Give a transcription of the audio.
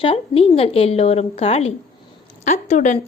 நீங்கள் எல்லோரும் காலி. அத்துடன்.